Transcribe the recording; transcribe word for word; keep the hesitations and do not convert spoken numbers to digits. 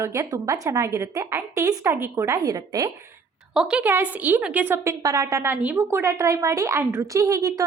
ಆರೋಗ್ಯ ತುಂಬ ಚೆನ್ನಾಗಿರುತ್ತೆ ಆ್ಯಂಡ್ ಟೇಸ್ಟಾಗಿ ಕೂಡ ಇರುತ್ತೆ. ಓಕೆ ಗೈಸ್, ಈ ನುಗ್ಗೆ ಸೊಪ್ಪಿನ ಪರಾಟನ ನೀವು ಕೂಡ ಟ್ರೈ ಮಾಡಿ ಆ್ಯಂಡ್ ರುಚಿ ಹೇಗಿತ್ತು.